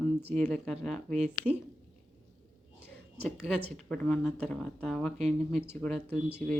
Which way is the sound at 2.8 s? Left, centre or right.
Centre.